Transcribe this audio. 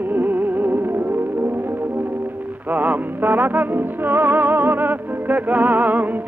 Canta la canzone che canti.